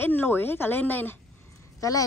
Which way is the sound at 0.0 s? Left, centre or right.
Centre.